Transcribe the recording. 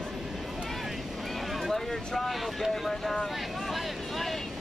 Play your triangle game right now.